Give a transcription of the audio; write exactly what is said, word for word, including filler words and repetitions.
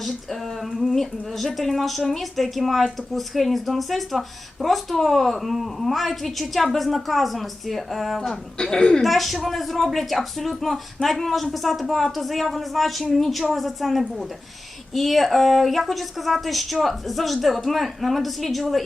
Жит- е, мі- Жителі нашого міста, які мають таку схильність до насильства, просто м, мають відчуття безнаказаності. Е, Те, що вони зроблять, абсолютно, навіть ми можемо писати багато заяв, вони знають, що їм нічого за це не буде. І е, я хочу сказати, що завжди, от ми, ми досліджували.